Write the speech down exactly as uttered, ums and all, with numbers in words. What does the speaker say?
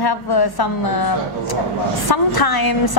Have uh, some uh, sometimes.